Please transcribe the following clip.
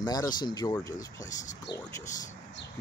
Madison, Georgia. This place is gorgeous.